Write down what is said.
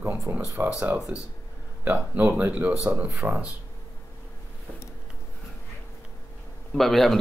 Come from as far south as, yeah, northern Italy or southern France. But we haven't.